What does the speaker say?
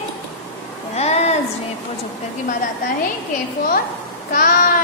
Yes, J for joker के बाद आता है K for.